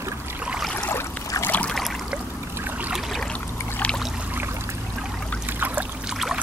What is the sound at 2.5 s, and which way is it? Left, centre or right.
Boat, right.